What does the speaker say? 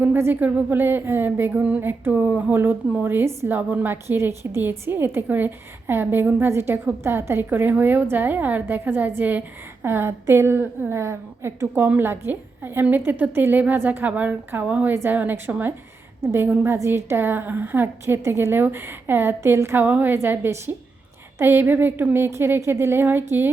বেগুন ভাজি করব বলে বেগুন একটু হলুদ, মরিচ, লবণ মাখিয়ে রেখে দিয়েছি। এতে করে বেগুন ভাজিটা খুব তাড়াতাড়ি করে হয়েও যায়, আর দেখা যায় যে তেল একটু কম লাগে। এমনিতে তো তেলে ভাজা খাবার খাওয়া হয়ে যায় অনেক সময়, বেগুন ভাজিটা খেতে গেলেও তেল খাওয়া হয়ে যায় বেশি। তাই এইভাবে একটু মেখে রেখে দিলে হয় কি,